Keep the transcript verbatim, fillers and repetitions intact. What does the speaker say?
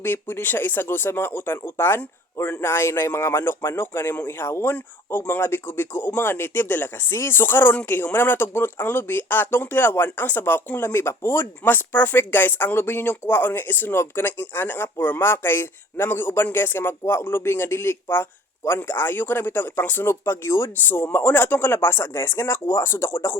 Pwede siya isagol sa mga utan-utan or naay naay mga manok-manok nga nimong ihawon og mga biko-biko o mga native delicacies. So karon kay human naman natog bunot ang lubi, atong tilawan ang sabaw kung lami ba pud. Mas perfect guys ang lubi ninyong kuhaon nga isunob kanang ingana nga porma kay na magiuban guys nga magkuha og lubi nga dili pa kuan kaayo kana bitang ipangsunob pag yun. So mauna atong kalabasa guys nga nakuha, so dako-dako.